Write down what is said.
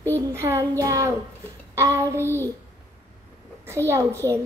บินทางยาว อารี เขย่าเข็น